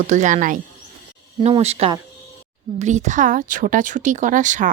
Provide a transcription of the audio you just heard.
জানাই। নমস্কার। বৃথা ছোটাছুটি করা সাপ।